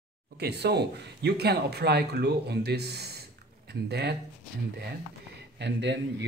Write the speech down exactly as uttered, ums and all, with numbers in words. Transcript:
Okay, so you can apply glue on this and that and that, and then you.